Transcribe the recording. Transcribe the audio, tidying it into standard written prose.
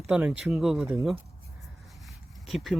다는 증거거든요. 깊이.